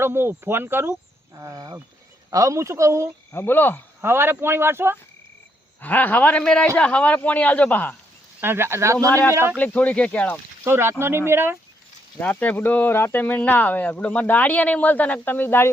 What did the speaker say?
હું ફોન કરું. હા. હવે હું શું કહું? હા, બોલો. સવારે પોણી વારસો? હા, હવારે મેર આવી જા, હવારે પોણી આલજો બા. મારે આ રાતનો નહીં મેળાવે? તકલીફ થોડી કે કેળામ. કહું, રાતનો નહીં મેળાવે? રાતે બુડો, રાતે મેળ ના આવે બુડો, મારે દાડીએ નહીં મળતા ને તમે દાડી.